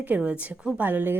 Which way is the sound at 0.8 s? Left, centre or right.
Right.